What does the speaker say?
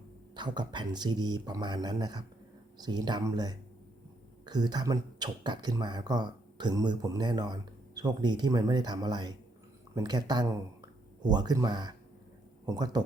เท่ากับแผ่นซีดีประมาณนั้นนะครับ สีดำเลย คือถ้ามันฉกกัดขึ้นมาก็ถึงมือผมแน่นอน โชคดีที่มันไม่ได้ทำอะไร มันแค่ตั้งหัวขึ้นมา ผมก็ตก